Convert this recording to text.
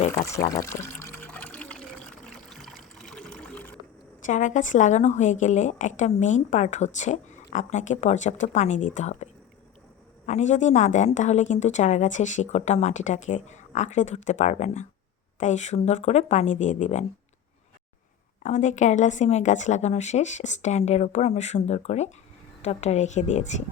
গাছ লাগাতে। চারা গাছ লাগানো হয়ে গেলে একটা মেইন পার্ট হচ্ছে আপনাকে পর্যাপ্ত পানি দিতে হবে। পানি যদি না দেন তাহলে কিন্তু চারা গাছের শিকড়টা মাটিটাকে আঁকড়ে ধরতে পারবে না, তাই সুন্দর করে পানি দিয়ে দিবেন। আমাদের কেরালা সিমের গাছ লাগানো শেষ। স্ট্যান্ডের ওপর আমরা সুন্দর করে টবটা রেখে দিয়েছি।